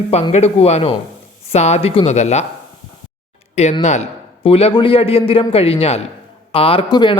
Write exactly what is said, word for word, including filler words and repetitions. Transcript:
പങ്കെടുക്കുവാനോ സാധിക്കുന്നതല്ല. എന്നാൽ പുലകുളി അടിയന്തിരം കഴിഞ്ഞാൽ ആർക്കു വേണം.